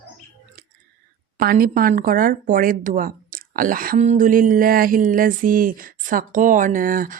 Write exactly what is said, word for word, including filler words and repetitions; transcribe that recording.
পানি পান করার পরের দোয়া। আলহামদুলিল্লাহিল্লাজি সাকানা।